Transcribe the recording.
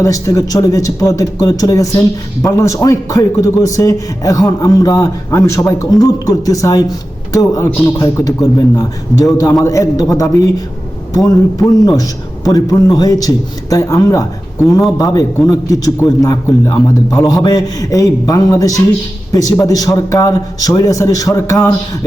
বাংলাদেশ থেকে চলে গেছে, পদত্যাগ করে চলে গেছেন। বাংলাদেশ অনেক ক্ষয়ক্ষতি করেছে। এখন আমি সবাইকে অনুরোধ করতে চাই, কেউ আর কোনো ক্ষয়ক্ষতি করবেন না। যেহেতু আমাদের এক দফা দাবি পরিপূর্ণ হয়েছে, তাই আমরা কোনোভাবে কোনো কিছু না করলে আমাদের ভালো হবে। এই বাংলাদেশি পেশিবাদী সরকার, স্বৈরাচারী সরকার।